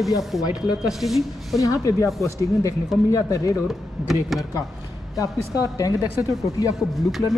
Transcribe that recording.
भी आपको white colour का स्टीयरिंग और यहाँ पे भी आपको स्टीयरिंग देखने को मिल जाता है रेड और ग्रे कलर का। तो आप इसका टैंक देख सकते हो, टोटली आपको ब्लू कलर में।